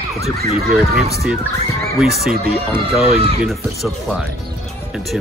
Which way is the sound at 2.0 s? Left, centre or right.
Centre.